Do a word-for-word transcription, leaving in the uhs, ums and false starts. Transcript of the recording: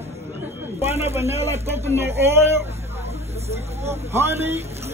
Banana, vanilla, coconut oil, honey.